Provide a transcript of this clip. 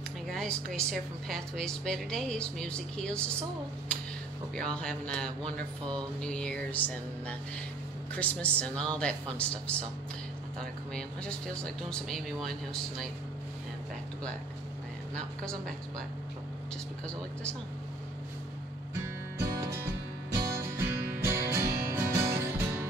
Hi guys, Grace here from Pathways to Better Days. Music heals the soul. Hope you're all having a wonderful New Year's and Christmas and all that fun stuff. So I thought I'd come in. I just feels like doing some Amy Winehouse tonight and Back to Black. And not because I'm back to black, but just because I like the song.